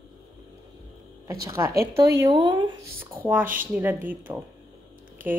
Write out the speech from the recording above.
At saka, ito yung squash nila dito. Okay?